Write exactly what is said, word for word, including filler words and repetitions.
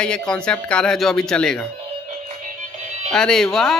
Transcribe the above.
ये concept car है जो अभी चलेगा। अरे वाह।